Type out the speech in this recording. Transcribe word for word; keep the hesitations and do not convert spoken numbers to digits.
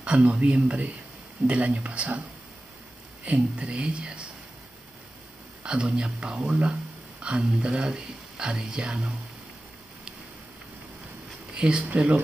A noviembre del año pasado. Entre ellas, a doña Paola Andrade Arellano. Esto es lo